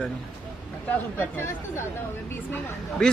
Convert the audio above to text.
50 रुपया। 50 तो ज्यादा हो गया, 20 में मान।